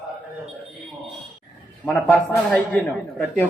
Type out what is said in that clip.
మన personal hygiene ప్రతి.